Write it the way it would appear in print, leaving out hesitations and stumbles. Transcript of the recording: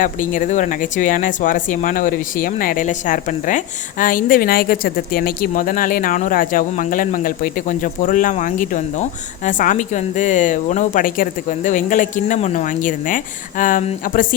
அப்படிங்கிறது ஒரு நகைச்சுவையான சுவாரஸ்யமான ஒரு விஷயம். நான் இடையில ஷேர் பண்ணுறேன். இந்த விநாயகர் சதுர்த்தி அன்னைக்கு முத நாளே நானும் ராஜாவும் மங்களன் மங்கள் போயிட்டு கொஞ்சம் பொருள்லாம் வாங்கிட்டு வந்தோம். சாமிக்கு வந்து உணவு படைக்கிறதுக்கு வந்து வெண்கல கிண்ணம் ஒன்று வாங்கியிருந்தேன். அப்புறம்.